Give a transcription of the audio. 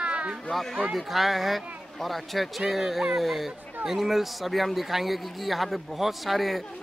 जो आपको दिखाया है और अच्छे अच्छे एनिमल्स अभी हम दिखाएंगे, क्योंकि यहाँ पे बहुत सारे।